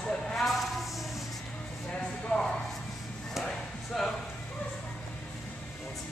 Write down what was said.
Step out, and pass the guard. All right, so once